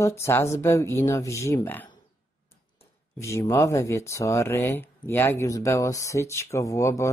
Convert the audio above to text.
To cas béł ino w zimã. W zimòwé wieczory, jak ju bëło sëczkò w